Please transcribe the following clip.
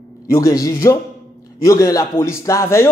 Yo gen jij yo, yo gen lapolis la avè yo.